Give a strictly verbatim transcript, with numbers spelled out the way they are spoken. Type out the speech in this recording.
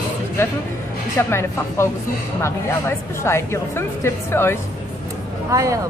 Sich treffen. Ich habe meine Fachfrau gesucht, Maria weiß Bescheid. Ihre fünf Tipps für euch. Hi.